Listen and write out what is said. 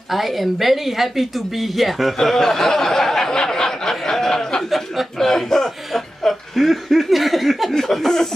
I am very happy to be here. Nice.